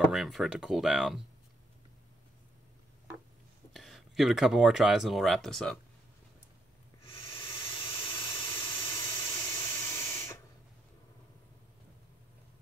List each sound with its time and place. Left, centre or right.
0.1 s speech: centre
3.7 s speech: centre
7.1 s a sound: left
7.5 s vehicle: left
8.8 s spray: centre